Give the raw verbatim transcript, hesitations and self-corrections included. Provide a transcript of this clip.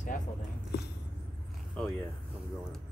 Scaffolding. Oh yeah, I'm going up.